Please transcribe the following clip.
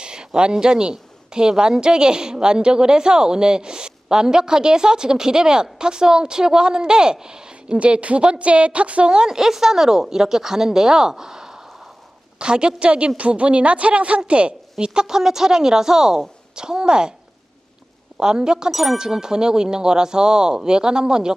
완전히 대만족에 만족을 해서 오늘 완벽하게 해서 지금 비대면 탁송 출고하는데, 이제 두 번째 탁송은 일산으로 이렇게 가는데요. 가격적인 부분이나 차량 상태, 위탁 판매 차량이라서 정말 완벽한 차량 지금 보내고 있는 거라서 외관 한번 이렇게.